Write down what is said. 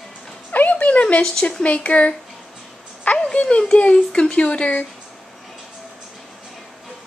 Are you being a mischief maker? Are you getting in Daddy's computer?